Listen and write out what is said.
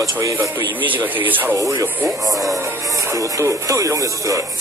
저희가 또 이미지가 되게 잘 어울렸고 그리고 또 이런 게 있었어요.